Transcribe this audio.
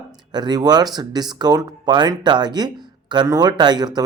Rewards discount point ಆಗಿ convert ಆಗಿರ್ತವೆ.